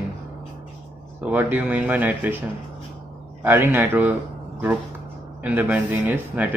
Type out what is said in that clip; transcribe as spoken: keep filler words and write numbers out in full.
So what do you mean by nitration? Adding nitro group in the benzene is nitration.